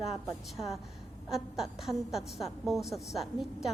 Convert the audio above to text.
pajā, attadantassa posassa, niccaṃ.